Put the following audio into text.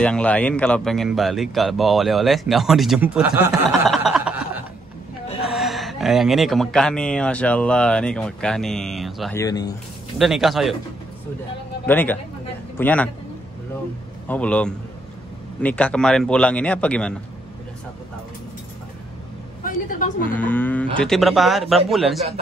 Yang lain kalau pengen balik, kalau bawa oleh-oleh nggak mau dijemput. Yang ini ke Mekah nih, Masya Allah. Ini ke Mekah nih, Mas Wahyu nih. Udah nikah, Mas Wahyu? Sudah. Udah nikah? Punya anak? Belum. Oh, belum. Nikah kemarin pulang ini apa gimana? Udah 1 tahun. Oh, ini terbang semua. Cuti berapa hari? Berapa bulan sih?